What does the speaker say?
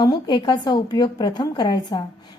अमुक एकाचा उपयोग प्रथम करायचा.